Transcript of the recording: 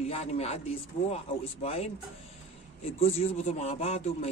يعني ما يعدي أسبوع أو أسبوعين الجوز يظبطوا مع بعض وما.